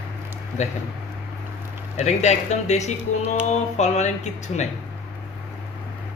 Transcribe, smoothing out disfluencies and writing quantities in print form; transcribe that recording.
দেখেন, এটা কিন্তু একদম দেশি, কোনো ফরমালিন কিচ্ছু নাই।